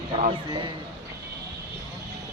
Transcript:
Grazie.